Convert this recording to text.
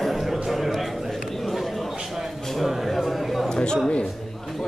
Penso mi.